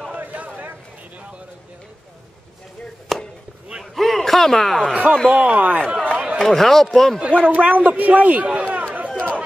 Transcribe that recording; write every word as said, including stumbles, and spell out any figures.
Come on. Oh, come on. Don't help him. It went around the plate.